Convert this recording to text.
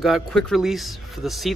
Got quick release for the seat.